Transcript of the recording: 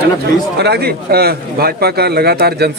अनुराग जी, भाजपा का लगातार जन।